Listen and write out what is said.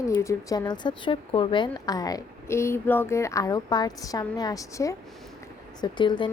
YouTube channel subscribe করবেন। আর এই ব্লগের আরও পার্টস সামনে আসছে। So till then.